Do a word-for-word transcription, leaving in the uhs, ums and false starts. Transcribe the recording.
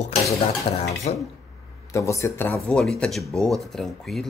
Por causa da trava. Então você travou ali, tá de boa, tá tranquilo.